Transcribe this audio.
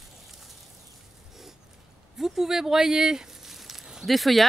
Vous pouvez broyer des feuillages.